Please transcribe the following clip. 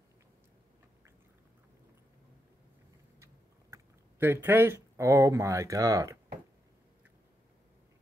They taste, oh my God.